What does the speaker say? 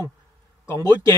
Còn buổi chiều.